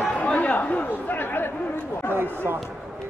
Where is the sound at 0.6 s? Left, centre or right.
Left.